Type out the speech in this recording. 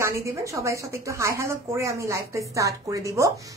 জানিয়ে দিবেন। সবাই সাথে একটু হাই হ্যালো করে আমি লাইভটা স্টার্ট করে দিব।